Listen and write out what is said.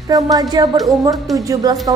Remaja berumur 17 tahun.